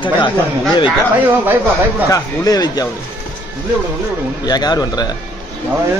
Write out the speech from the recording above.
உள்ளே வைக்க. உள்ளே வைக்க அவனு. உள்ளே விடு, உள்ளே விடு. ஏன் காடு பண்ற?